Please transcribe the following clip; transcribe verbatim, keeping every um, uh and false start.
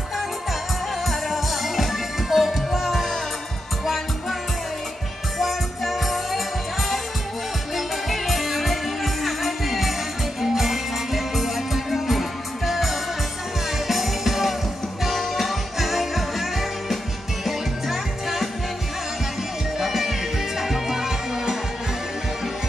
ตั้งตารอ อกว่า วันไหว วันใจ ผู้ชายรูปหล่ออายเพื่อนอายแม่อายพ่อและกลัวจะรอเจอเมื่อสายบัวน้องอายเขานะ คนชักชักนินทากันทั่ว ชาวบ้านว่าไงไม่